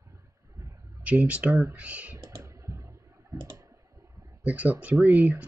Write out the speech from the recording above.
James Starks picks up 3.